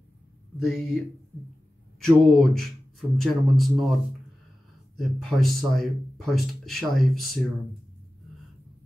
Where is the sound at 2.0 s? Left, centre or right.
Centre.